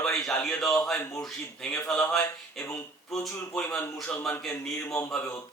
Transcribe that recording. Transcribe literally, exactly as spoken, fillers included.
বাড়ি জ্বালিয়ে দেওয়া হয়, মসজিদ ভেঙে ফেলা হয় এবং প্রচুর পরিমাণ মুসলমানকে নির্মমভাবে হত্যা।